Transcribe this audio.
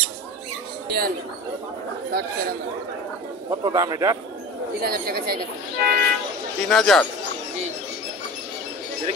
কত দাম এটার? 3000 টাকা চাইতেছে। 3000? জি। এটা।